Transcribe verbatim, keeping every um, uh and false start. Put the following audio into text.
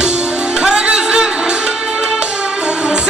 Kara gözlüm.